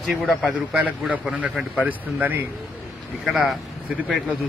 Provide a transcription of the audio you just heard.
కూడా 10 రూపాయలకు కూడా కొననటువంటి పరిస్థితి ఉందని ఇక్కడ సిద్దిపేటలో.